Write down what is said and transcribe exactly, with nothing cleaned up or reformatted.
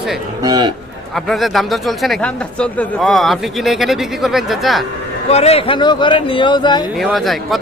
আপনাদের দাম দর চলছে নাকি? ধান্দা চলতেছে। ও, আপনি কিনে এখানে বিক্রি করবেন চাচা? করে এখানেও করে, নিয়েও যায়। নেওয়া যায়। কত?